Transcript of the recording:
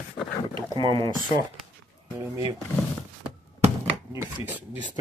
Eu tô com uma mão só, é meio difícil.